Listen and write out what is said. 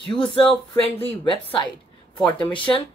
user-friendly website for the mission.